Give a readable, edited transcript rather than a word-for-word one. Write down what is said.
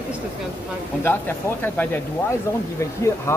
Ist das ganz praktisch. Und da ist der Vorteil bei der Dual Zone, die wir hier haben,